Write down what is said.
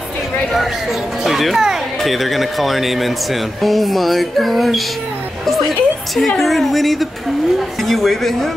We do? Okay, they're going to call our name in soon. Oh my gosh. Is that Tigger and Winnie the Pooh? Can you wave at him?